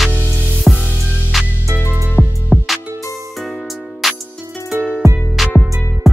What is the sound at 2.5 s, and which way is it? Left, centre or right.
Music, centre.